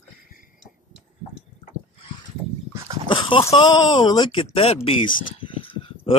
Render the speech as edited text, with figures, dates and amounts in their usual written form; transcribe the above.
Oh, look at that beast.